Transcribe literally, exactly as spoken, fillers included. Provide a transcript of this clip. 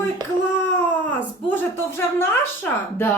Ой, клас! Боже, то вже в наша? Да.